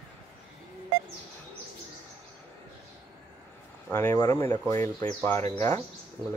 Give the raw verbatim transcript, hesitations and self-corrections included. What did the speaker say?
அனைவரும் இந்த கோயில் போய் பாருங்கள். உங்களுக்கு.